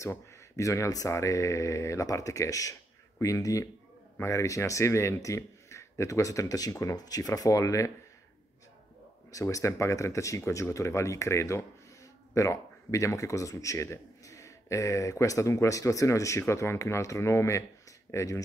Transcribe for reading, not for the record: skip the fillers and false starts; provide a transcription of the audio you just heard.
Bisogna alzare la parte cash, quindi magari avvicinarsi ai 20. Detto questo, 35 è una cifra folle, se West Ham paga 35 il giocatore va lì, credo, però vediamo che cosa succede. Questa dunque è la situazione. Oggi è circolato anche un altro nome di un